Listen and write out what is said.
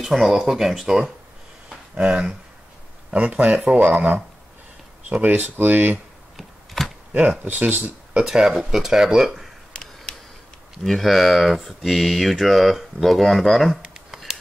From a local game store, and I've been playing it for a while now. So basically, yeah, this is a tablet. The tablet. You have the Yudra logo on the bottom.